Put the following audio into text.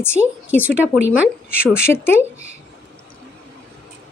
কিছুটা পরিমাণ সর্ষের তেল।